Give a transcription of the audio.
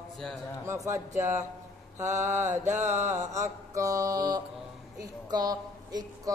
Mafajja hada akka ika.